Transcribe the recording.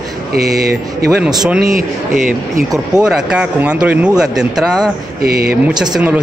Y bueno, Sony incorpora acá con Android Nougat de entrada muchas tecnologías.